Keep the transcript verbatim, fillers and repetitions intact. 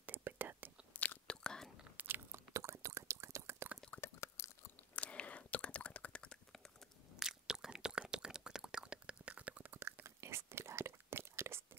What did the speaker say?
Petate, tucán, tucán, tucán, tucán, tucán, tucán, tucán, tucán, tucán, tucán, tucán, tucán, tucán, tucán, tucán, tucán, estelar, estelar, estelar.